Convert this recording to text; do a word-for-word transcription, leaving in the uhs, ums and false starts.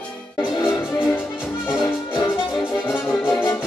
(no speech)